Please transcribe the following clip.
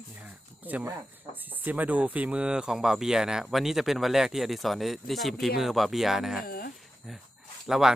นี่ฮะ จะมาดูฝีมือของบ่าวเบียร์นะฮะวันนี้จะเป็นวันแรกที่อดิศรได้ชิมฝีมือบ่าวเบียร์นะฮะ ระหว่าง